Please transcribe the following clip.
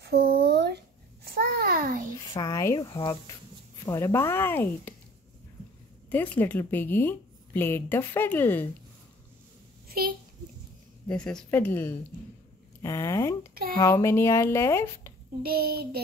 4, 5. 5 hopped for a bite. This little piggy played the fiddle. This is fiddle. And how many are left?